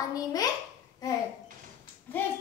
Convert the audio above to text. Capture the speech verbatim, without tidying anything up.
पानी में है। फिफ्थ।